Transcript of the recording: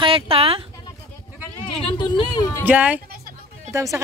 Kaya ta? Jay. Sa.